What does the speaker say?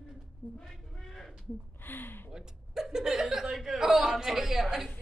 What? It's like a Oh, okay, yeah.